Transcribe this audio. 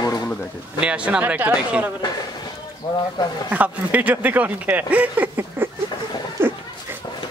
গরুগুলো দেখে নিয়ে আসেন, আমরা একটু দেখি। আপনি ভিডিও দেখুন কে।